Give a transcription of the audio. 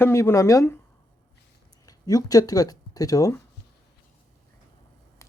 편미분하면 6z가 되죠.